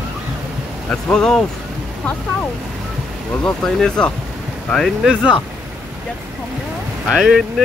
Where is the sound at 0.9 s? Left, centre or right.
Centre.